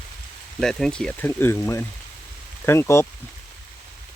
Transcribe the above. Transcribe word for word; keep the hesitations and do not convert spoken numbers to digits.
ได้ทั้งเขียดทั้งอึ่งมื้อนี้ ทั้งกบ